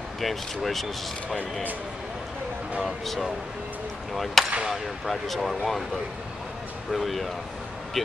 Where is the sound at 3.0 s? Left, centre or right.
Centre.